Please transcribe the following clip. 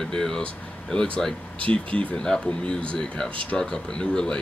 Deals. It looks like Chief Keef and Apple Music have struck up a new relationship.